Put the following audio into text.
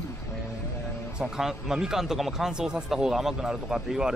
そのかんまあ、みかんとかも乾燥させた方が甘くなるとかって言われ。